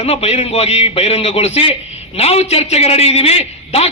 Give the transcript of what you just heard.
ಬಹಿರಂಗವಾಗಿ ಬಹಿರಂಗಗೊಳಿಸಿ ನಾವು ಚರ್ಚೆಗೆ ರೆಡಿ ಇದೀವಿ.